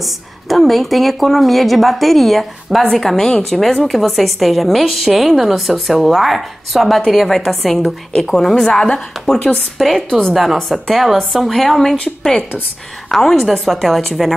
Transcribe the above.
Também tem economia de bateria. Basicamente, mesmo que você esteja mexendo no seu celular, sua bateria vai estar sendo economizada porque os pretos da nossa tela são realmente pretos. Aonde da sua tela tiver na